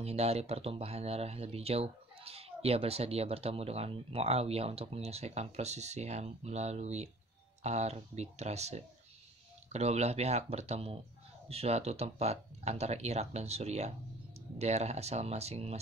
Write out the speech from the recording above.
Menghindari pertumpahan darah lebih jauh, ia bersedia bertemu dengan Muawiyah untuk menyelesaikan perselisihan melalui arbitrase. Kedua belah pihak bertemu di suatu tempat antara Irak dan Suriah, daerah asal masing-masing.